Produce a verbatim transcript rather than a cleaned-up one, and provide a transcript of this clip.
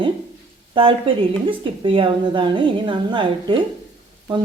താല്പര്യമില്ലെങ്കിൽ skip ചെയ്യാവുന്നതാണ്. ഇനി നന്നായിട്ട്.